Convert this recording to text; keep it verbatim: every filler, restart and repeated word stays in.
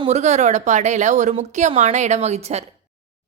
முருகரோட படையில ஒரு முக்கியமான இடம் வகிச்சார்.